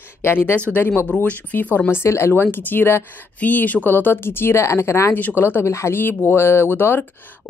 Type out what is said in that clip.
يعني ده سوداني مبروش، في فرماسيل ألوان كتيرة، في شوكولاتات كتيرة. أنا كان عندي شوكولاتة بالحليب ودارك.